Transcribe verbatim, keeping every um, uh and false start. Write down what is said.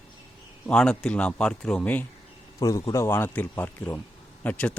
வானத்தில் நாம் பார்க்கிறோமே, இப்பொழுது கூட வானத்தில் பார்க்கிறோம். நட்சத்திர.